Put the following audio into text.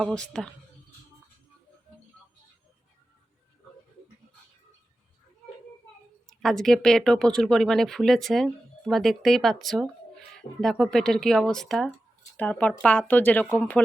অবস্থা। আজকে পেটও প্রচুর পরিমাণে ফুলেছে, তোমরা দেখতেই পাচ্ছ। দেখো পেটের কি অবস্থা। তারপর পা তো যেরকম ফোলা।